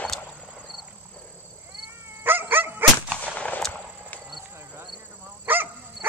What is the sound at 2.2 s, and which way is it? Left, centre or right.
Dog, right.